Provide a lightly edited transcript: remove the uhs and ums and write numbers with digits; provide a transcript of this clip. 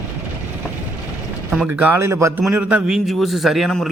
நமக்கு காலையில் 10 மணி வரை தான் வீஞ்சி போச்சு சரியான முறையில்.